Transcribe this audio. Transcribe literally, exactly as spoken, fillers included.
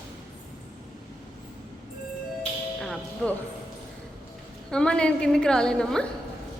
అబ్బో అమ్మ, నేను కిందికి రాలేనమ్మా.